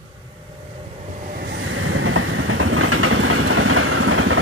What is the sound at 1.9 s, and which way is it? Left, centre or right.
Vehicle, right.